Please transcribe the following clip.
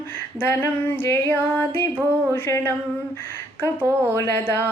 ధనంజయాదిభూషణం. కపోలదా.